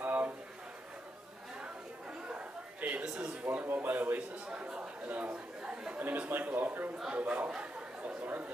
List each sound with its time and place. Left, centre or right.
0.0 s a sound: right
1.6 s chatter: centre
2.8 s a sound: right
3.4 s speech: right
4.6 s a man's voice: right
7.1 s chatter: right